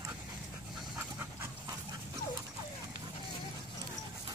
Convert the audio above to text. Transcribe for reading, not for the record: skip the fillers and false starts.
(no speech)